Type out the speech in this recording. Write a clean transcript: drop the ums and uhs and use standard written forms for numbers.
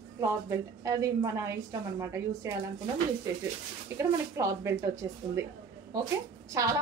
Cloth belt అది మన ఇష్టం అనమాట, యూజ్ చేయాలనుకున్నాం యూజ్ చేయొచ్చు. ఇక్కడ మనకి క్లాత్ బెల్ట్ వచ్చేస్తుంది. ఓకే, చాలా.